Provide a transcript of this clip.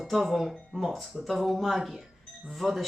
Gotową moc, gotową magię w wodę.